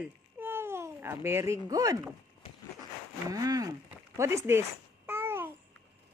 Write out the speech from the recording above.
Ah, very good. What is this?